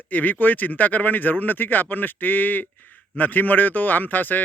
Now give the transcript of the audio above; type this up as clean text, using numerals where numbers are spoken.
એવી કોઈ ચિંતા કરવાની જરૂર નથી કે આપણને સ્ટે નથી મળ્યો તો આમ થશે.